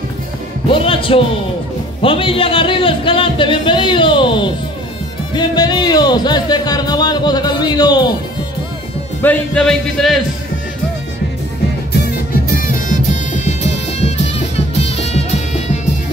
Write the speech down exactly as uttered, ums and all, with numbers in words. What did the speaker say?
Borracho, familia Garrido Escalante, bienvenidos. Bienvenidos a este Carnaval José Calvino veinte veintitrés.